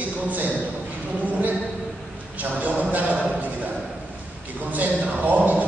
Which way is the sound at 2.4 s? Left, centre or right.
Right.